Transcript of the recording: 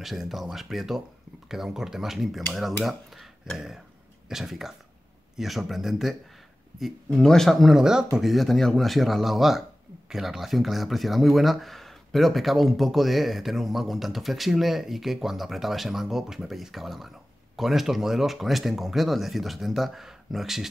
Ese dentado más prieto, que da un corte más limpio en madera dura, es eficaz. Y es sorprendente. Y no es una novedad, porque yo ya tenía alguna sierra Laowa que la relación calidad-precio era muy buena, pero pecaba un poco de tener un mango un tanto flexible y que cuando apretaba ese mango pues me pellizcaba la mano. Con estos modelos, con este en concreto, el de 170, no existe.